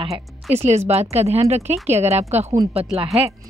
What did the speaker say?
है। इसलिए इस बात का ध्यान रखें कि अगर आपका खून पतला है।